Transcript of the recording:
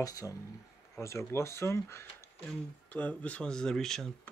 Roseoglossum. And this one is a rich and